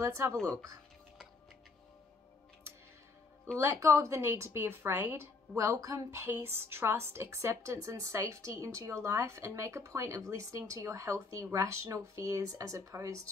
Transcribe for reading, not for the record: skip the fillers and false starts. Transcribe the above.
Let's have a look. Let go of the need to be afraid. Welcome peace, trust, acceptance, and safety into your life, and make a point of listening to your healthy, rational fears as opposed